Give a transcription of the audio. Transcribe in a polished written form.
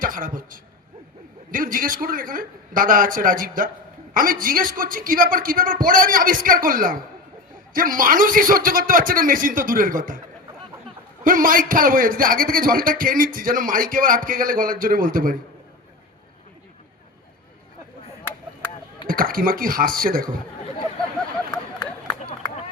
খারাপ হচ্ছে। দেখুন, জিজ্ঞেস করুন, এখানে দাদা আছে রাজীব দা। আমি জিজ্ঞেস করছি কি ব্যাপার কি ব্যাপার, পরে আমি আবিষ্কার করলাম যে মানুষই সহ্য করতে পারছে না, মেশিন তো দূরের কথা। মাইক খারাপ হয়ে যাচ্ছে। আগে থেকে জলটা খেয়ে নিচ্ছি যেন মাইক এবার আটকে গেলে গলার জোরে বলতে পারি। কাকিমা কি হাসছে দেখো।